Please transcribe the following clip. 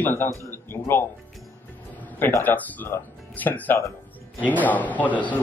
基本上是牛肉被大家吃了，剩下的东西，营养或者是。